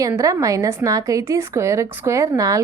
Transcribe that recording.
ಅಂದ್ರೆ -4 ಐತಿ, square square 4.